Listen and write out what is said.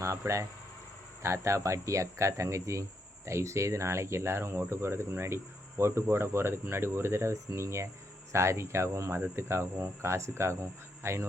மாப்பிள்ளை, தாத்தா, பாட்டி, அக்கா, தங்கச்சி, தயவுசெய்து நாளைக்கு எல்லோரும் ஓட்டு போட போகிறதுக்கு முன்னாடி ஒரு தடவை சிந்திங்க. சாதிக்காகவும் மதத்துக்காகவும் காசுக்காகவும் 500.